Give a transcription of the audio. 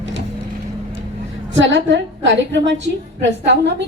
चला तर कार्यक्रमाची प्रस्तावना मी.